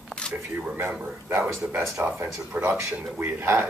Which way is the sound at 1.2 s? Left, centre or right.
Right.